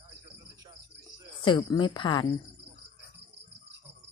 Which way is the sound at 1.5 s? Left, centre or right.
Centre.